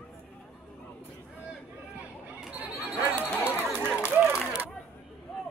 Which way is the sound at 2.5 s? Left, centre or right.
Right.